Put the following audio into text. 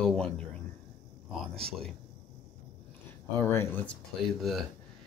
Wondering, honestly. All right, let's play the